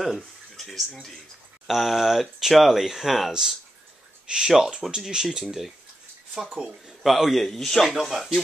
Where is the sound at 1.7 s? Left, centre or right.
Centre.